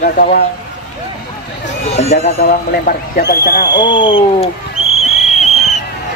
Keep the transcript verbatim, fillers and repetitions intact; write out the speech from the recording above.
Gawang, penjaga gawang melempar siapa di sana? Oh.